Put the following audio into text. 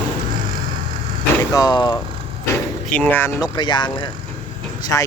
นี่ก็ ทีมงานนกกระยางนะฮะ ชาย